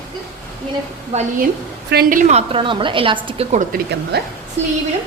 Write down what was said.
ഇങ്ങനെ വലിയ ഫ്രണ്ടിൽ മാത്രമാണ് നമ്മൾ എലാസ്റ്റിക് കൊടുത്തിരിക്കുന്നത്. സ്ലീവിലും.